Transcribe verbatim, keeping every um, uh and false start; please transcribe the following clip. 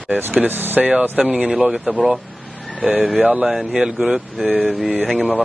Jag skulle säga att stämningen i laget är bra. Vi är alla en hel grupp. Vi hänger med varandra.